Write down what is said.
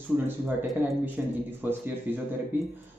Students who have taken admission in the first year physiotherapy.